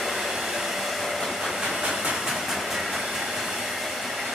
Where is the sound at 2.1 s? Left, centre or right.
Centre.